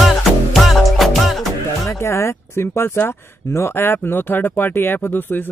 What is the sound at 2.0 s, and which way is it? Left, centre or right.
Speech, left.